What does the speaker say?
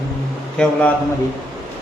ठेवला आतमध्ये.